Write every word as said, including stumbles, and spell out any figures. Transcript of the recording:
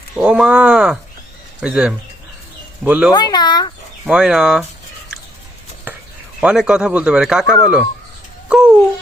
ও মা, ওই যে বললো ময়না। ময়না অনেক কথা বলতে পারে। কাকা বলো। কু।